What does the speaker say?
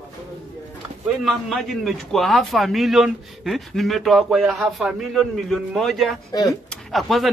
Wewe imagine nimechukua half a million, eh? Nimetoa kwa ya half a million, milioni 1. Eh? Ah, kwanza.